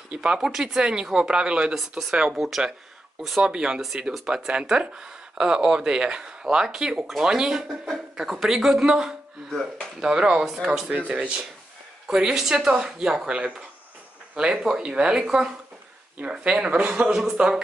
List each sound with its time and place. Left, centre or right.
0.1 s speech: centre
2.3 s speech: centre
3.4 s speech: centre
10.9 s speech: right
12.4 s speech: centre
17.1 s speech: centre